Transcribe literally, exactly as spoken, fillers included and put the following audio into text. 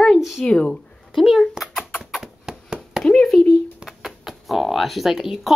Aren't you? Come here. Come here, Phoebe. Aw, she's like, you call.